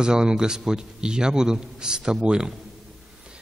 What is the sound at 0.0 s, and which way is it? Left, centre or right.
A man's voice, centre.